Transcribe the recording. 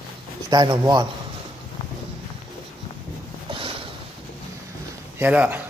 It's down on one. Yeah, look.